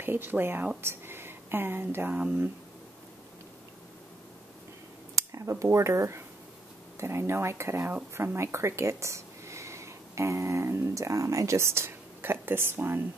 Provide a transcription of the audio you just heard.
Page layout, and I have a border that I know I cut out from my Cricut, and I just cut this one.